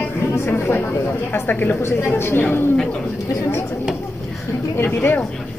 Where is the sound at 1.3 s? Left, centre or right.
Left.